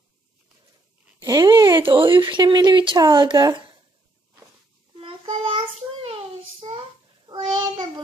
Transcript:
Evet, o üflemeli bir çalgı. Makaraslı neyse oraya da.